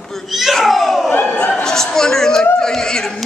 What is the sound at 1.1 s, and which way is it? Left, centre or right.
Speech, left.